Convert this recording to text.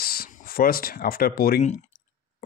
First, after pouring